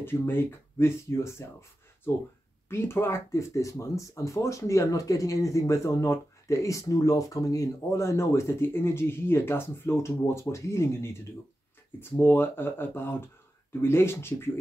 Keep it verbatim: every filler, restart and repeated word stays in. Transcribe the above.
You make with yourself. So be proactive this month. Unfortunately, I'm not getting anything whether or not there is new love coming in. All I know is that the energy here doesn't flow towards what healing you need to do. It's more uh, about the relationship you're